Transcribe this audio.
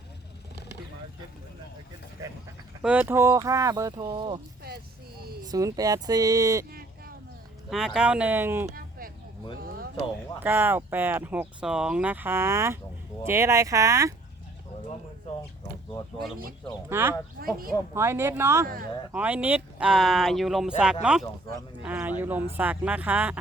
เบอร์โทรค่ะ เบอร์โทร 084 591 12,000ว่ะ 9862 นะคะ สองตัว เจ๊อะไรคะ ตัว 12,000สองตัวตัวละ12,000 ฮะหอยนิดเนาะหอยนิดอยู่ลมสักเนาะ สองตัวไม่มี อยู่ลมสักนะคะ